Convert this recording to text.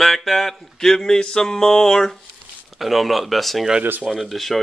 Smack that, give me some more. I know I'm not the best singer, I just wanted to show